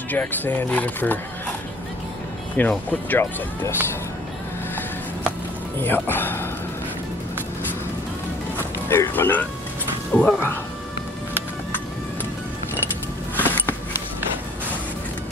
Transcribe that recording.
Jack stand even for, you know, quick jobs like this. Yeah. There's my nut.